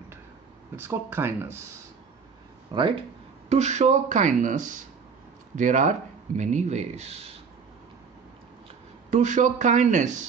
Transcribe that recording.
It's called kindness, right? To show kindness, there are many ways. To show kindness.